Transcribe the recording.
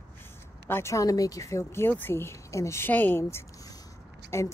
by trying to make you feel guilty and ashamed and